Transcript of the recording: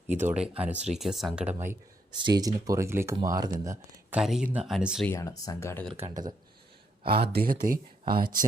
ഇതോടെ അനുശ്രീക്ക് സങ്കടമായി. സ്റ്റേജിന് പുറകിലേക്ക് മാറി നിന്ന് കരയുന്ന അനുശ്രീയാണ് സംഘാടകർ കണ്ടത്. ആ അദ്ദേഹത്തെ ആ അച്ഛൻ.